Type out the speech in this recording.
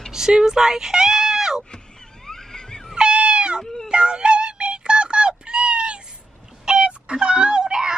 She was like, help! Help! Don't leave me, Coco, please! It's cold out.